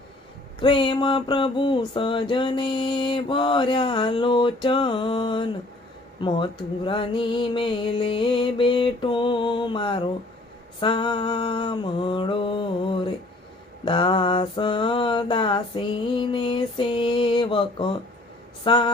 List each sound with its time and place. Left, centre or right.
0.6 s mantra: left
18.6 s speech: left